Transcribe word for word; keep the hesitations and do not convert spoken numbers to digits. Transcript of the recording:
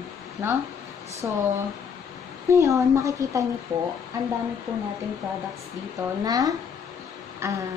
No? So, ngayon, makikita niyo po, ang dami po nating products dito na uh,